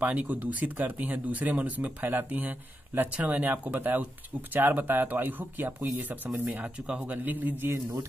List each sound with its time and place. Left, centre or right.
0.0 s speech: right
6.6 s speech: right